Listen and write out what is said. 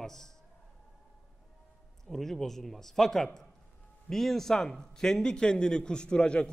Orucu bozulmaz. Fakat bir insan kendi kendini kusturacak.